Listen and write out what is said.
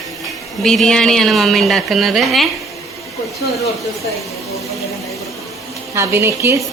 ബിരിയാണിയാണ് മമ്മ ഉണ്ടാക്കുന്നത്. അഭിനയ്ക്ക്.